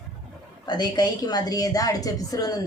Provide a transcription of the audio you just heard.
அதே கைக்கு மாதிரியே தான் அடித்த பிசுறு வந்து.